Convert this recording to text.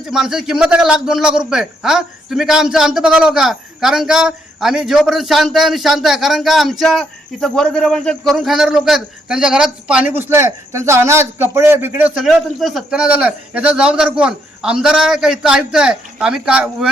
माणसाची किंमत आहे का लाख 2 लाख रुपये? हां, तुम्ही काय आमचा अंत बघालो का? कारण का आम्ही जेव्हापर्यंत शांत आहे, आम्ही शांत आहे. कारण का आमच्या इथं गोरगरिबांचे करून खाणारे लोक आहेत, त्यांच्या घरात पाणी घुसलंय, त्यांचं अनाज, कपडे बिकडे सगळं त्यांचं सत्यानाश झालं. याचा जबाबदार कोण? आमदार आहे का इथं आयुक्त आहे? आम्ही का?